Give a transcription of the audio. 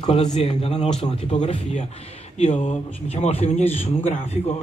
Con l'azienda, la nostra è una tipografia. Io mi chiamo Alfio Vignesi, sono un grafico,